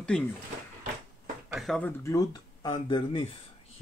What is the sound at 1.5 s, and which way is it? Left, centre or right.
Speech, centre.